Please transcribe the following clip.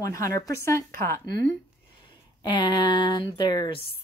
100% cotton. And there's